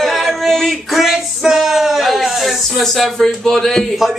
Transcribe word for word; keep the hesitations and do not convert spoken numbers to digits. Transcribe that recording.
Merry Christmas! Merry Christmas, everybody! Hope